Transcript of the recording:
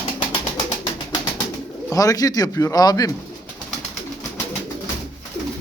Hareket yapıyor abim.